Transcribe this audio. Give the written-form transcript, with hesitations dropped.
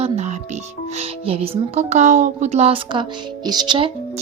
Напій. Я візьму какао, будь ласка, і ще.